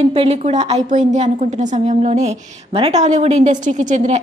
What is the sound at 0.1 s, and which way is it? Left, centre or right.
A woman's voice, right.